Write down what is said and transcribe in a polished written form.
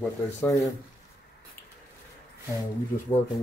What they're saying. We just working.